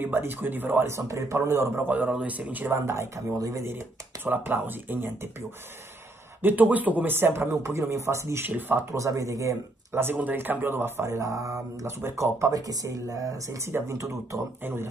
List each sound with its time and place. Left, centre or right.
0.0 s speech: right
0.8 s speech: right
1.9 s speech: right
2.7 s speech: right
3.6 s speech: right
6.4 s speech: right
7.2 s speech: right
7.9 s speech: right
8.5 s speech: right
8.9 s speech: right
10.1 s speech: right
11.0 s speech: right
12.4 s speech: right
13.7 s speech: right